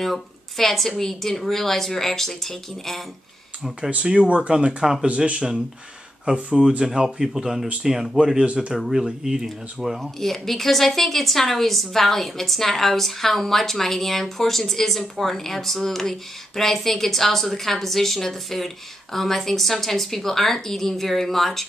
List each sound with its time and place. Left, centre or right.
0.0 s speech: centre
4.0 s speech: right
8.7 s speech: centre
9.9 s speech: centre